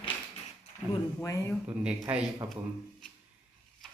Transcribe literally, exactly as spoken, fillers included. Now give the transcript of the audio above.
รุ่นหวยอยู่ รุ่นเด็กไทยอยู่ครับผม